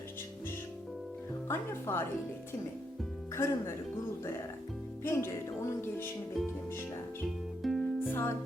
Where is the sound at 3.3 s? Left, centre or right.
Left.